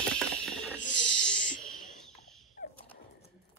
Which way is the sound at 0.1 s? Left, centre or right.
Centre.